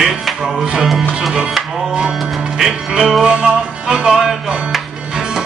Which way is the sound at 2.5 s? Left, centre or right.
Centre.